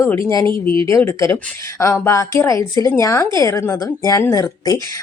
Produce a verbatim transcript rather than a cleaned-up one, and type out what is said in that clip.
കൂടി ഞാൻ ഈ വീഡിയോ എടുക്കലും ബാക്കി റൈഡ്സിൽ ഞാൻ കയറുന്നതും ഞാൻ നിർത്തി.